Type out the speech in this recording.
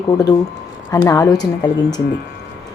కూడదు అన్న ఆలోచన కలిగించింది.